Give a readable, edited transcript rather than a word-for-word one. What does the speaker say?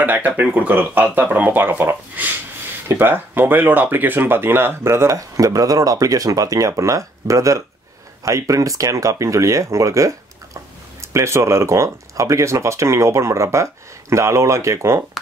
டேரெக்டாக பிரிண்ட் கொடுக்குறது, அதை தான் இப்போ நம்ம பார்க்க போகிறோம். இப்போ மொபைலோட அப்ளிகேஷன் பார்த்தீங்கன்னா பிரதர், இந்த பிரதரோட அப்ளிகேஷன் பார்த்தீங்க அப்படின்னா பிரதர் ஐ பிரிண்ட் ஸ்கேன் காப்பின்னு சொல்லியே உங்களுக்கு ப்ளே ஸ்டோரில் இருக்கும். அப்ளிகேஷனை ஃபஸ்ட் டைம் நீங்கள் ஓப்பன் பண்ணுறப்ப இந்த அலோலாம் கேட்கும்.